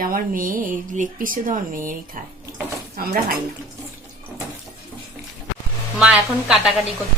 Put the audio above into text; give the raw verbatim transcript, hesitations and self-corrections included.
আমার মেয়ে এই লেগ পিস শুধু আমার মেয়েই খায়, আমরা খাই না। মা এখন কাটাকাটি করতে।